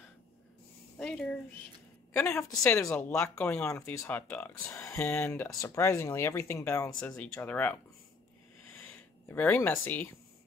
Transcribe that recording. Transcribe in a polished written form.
Laters. Gonna have to say there's a lot going on with these hot dogs, and surprisingly, everything balances each other out. They're very messy.